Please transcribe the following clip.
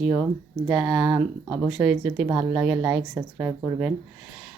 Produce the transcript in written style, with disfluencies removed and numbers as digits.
Video. অবশ্যই যদি ভালো লাগে লাইক সাবস্ক্রাইব করবেন।